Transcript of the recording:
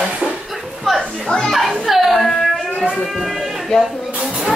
She's looking. Yeah.